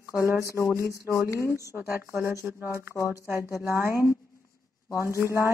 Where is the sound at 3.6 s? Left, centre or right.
Right.